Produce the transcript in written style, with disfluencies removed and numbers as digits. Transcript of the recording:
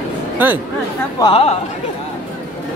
ஏய். என்னப்பா?